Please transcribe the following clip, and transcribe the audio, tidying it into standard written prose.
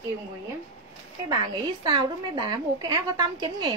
Kiều Nguyễn. Mấy bà nghĩ sao đó, mấy bà mua cái áo có 89 ngàn.